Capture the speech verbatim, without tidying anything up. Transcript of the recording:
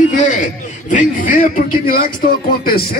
Ver, vem ver porque milagres estão acontecendo.